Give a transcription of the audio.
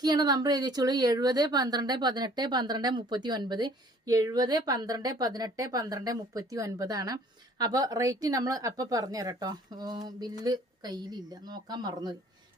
ചെയ്യേണ്ട നമ്പർ എഴുതി വെച്ചോളൂ. 7012181239, 7012181239 ആണ്. അപ്പോൾ റേറ്റ് നമ്മൾ അപ്പോൾ പറഞ്ഞുതരാം കേട്ടോ. ബില്ല് കയ്യിലില്ല, നോക്കാൻ മറന്നു.